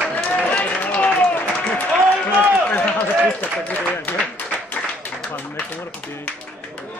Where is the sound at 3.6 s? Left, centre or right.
Left.